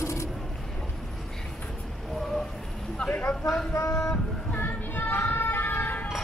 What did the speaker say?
네, 감사합니다.